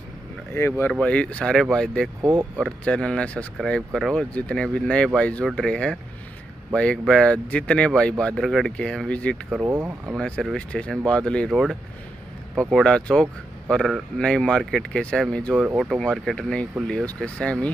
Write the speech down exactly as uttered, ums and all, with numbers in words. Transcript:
एक बार भाई सारे भाई देखो और चैनल ने सब्सक्राइब करो। जितने भी नए भाई जुड़ रहे हैं भाई, एक बार जितने भाई बहादुरगढ़ के हैं विजिट करो अपने सर्विस स्टेशन बादली रोड पकौड़ा चौक और नई मार्केट के सहमी, जो ऑटो मार्केट नहीं खुली है उसके सहमी।